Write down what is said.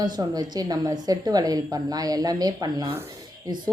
Stone வச்சு நம்ம set வளையல் பண்ணலாம், எல்லாமே பண்ணலாம். இது.